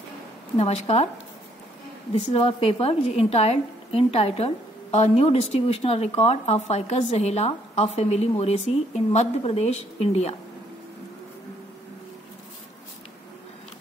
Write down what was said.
Namaskar. This is our paper which is entitled A New Distributional Record of Ficus Zahela of Family Moraceae in Madhya Pradesh, India.